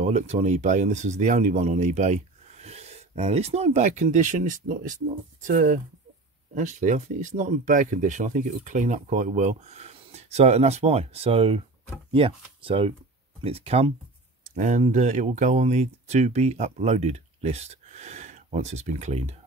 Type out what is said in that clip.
I looked on eBay, and this is the only one on eBay. And it's not in bad condition. It's not, actually, I think it's not in bad condition. I think it will clean up quite well. So, and that's why. So, yeah, so it's come, and it will go on the to be uploaded list once it's been cleaned.